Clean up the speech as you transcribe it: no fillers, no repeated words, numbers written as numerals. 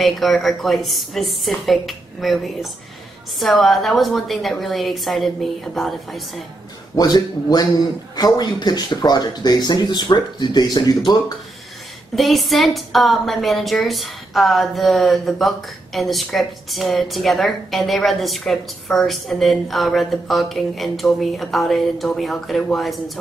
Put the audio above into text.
Make are quite specific movies. So that was one thing that really excited me about If I Say. Was it when, how were you pitched the project? Did they send you the script? Did they send you the book? They sent my managers the book and the script together, and they read the script first and then read the book and told me about it and told me how good it was and so